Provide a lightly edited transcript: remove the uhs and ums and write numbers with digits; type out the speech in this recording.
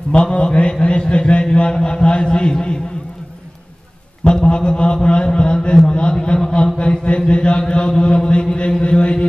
मम गृह अनिष्ट ग्रह निवारण अर्थाय श्री मद्भागवत महापुराण प्रांते हवनादि कर्म अहं करिष्ये। जागृतौ दूरमुदैति।